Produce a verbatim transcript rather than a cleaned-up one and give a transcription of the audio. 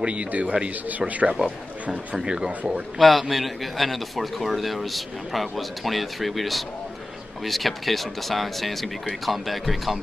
What do you do? How do you sort of strap up from, from here going forward? Well, I mean, end of the fourth quarter, there was, you know, probably was it twenty to three. We just we just kept casing up the sign saying it's gonna be a great comeback, great comeback.